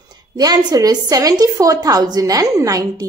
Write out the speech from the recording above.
The answer is 74,090.